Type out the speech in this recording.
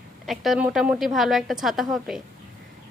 একটা মোটামুটি ভালো একটা ছাতা হবে।